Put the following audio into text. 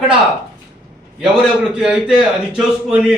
అక్కడ ఎవరెవరు అయితే అది చేసుకొని.